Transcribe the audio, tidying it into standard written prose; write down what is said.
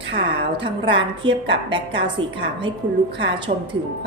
ขาวทางร้านเทียบกับ background สีขาวให้คุณลูกค้าชมถึง